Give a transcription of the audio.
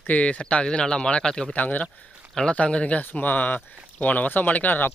Set ஆகுது. நல்லா மழை காலத்துக்கு எப்படி தாங்குதுன்னா நல்லா தாங்குதுங்க. சும்மா போன வருஷம் மழைக்கெல்லாம்.